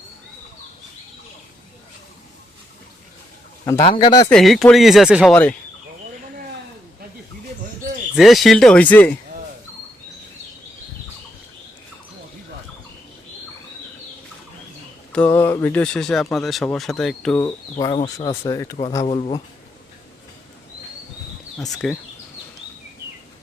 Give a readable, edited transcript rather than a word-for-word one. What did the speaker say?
ধান কাটা আজকে হিক পড়ে গেছে আজকে সবারই, যে শিলটা হয়েছে। তো ভিডিও শেষে আপনাদের সবার সাথে একটু পরামর্শ আছে, একটু কথা বলবো আজকে।